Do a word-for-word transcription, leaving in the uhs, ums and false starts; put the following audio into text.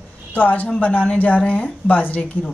तो आज हम बनाने जा रहे हैं बाजरे की रोटी।